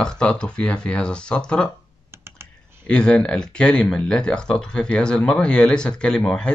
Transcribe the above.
أخطأت فيها في هذا السطر. إذن الكلمة التي أخطأت فيها في هذه المرة هي ليست كلمة واحدة.